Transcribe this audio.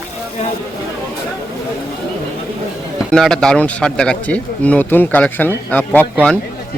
না, একটা দারুণ শার্ট দেখাচ্ছি, নতুন কালেকশন, পপকর্ন।